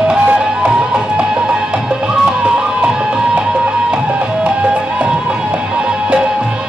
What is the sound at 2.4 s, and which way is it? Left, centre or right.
Music, centre.